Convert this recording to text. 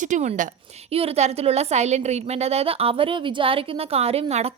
ുമുണ്ട് ഈ ഒരു തരത്തിലുള്ള സൈലൻറ്റ് ട്രീറ്റ്മെൻറ്റ്. അതായത് അവർ വിചാരിക്കുന്ന കാര്യം.